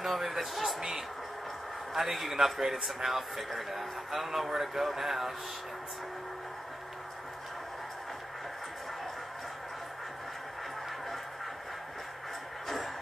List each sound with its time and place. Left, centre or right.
0.0 s music: centre
0.7 s a sound: centre
2.0 s a man's voice: centre
12.6 s music: centre